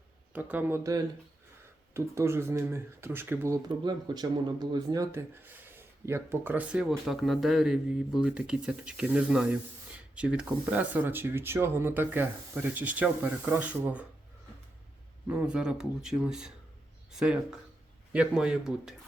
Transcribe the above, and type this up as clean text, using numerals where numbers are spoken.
Така модель. Тут теж з ними трошки було проблем, хоча можна було зняти. Як покрасиво, так на дереві були такі цяточки. Не знаю, чи від компресора, чи від чого. Ну таке. Перечищав, перекрашував. Ну, зараз вийшло все як має бути.